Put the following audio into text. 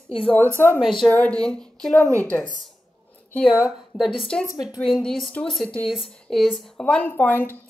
Is also measured in kilometers. Here, the distance between these two cities is 1.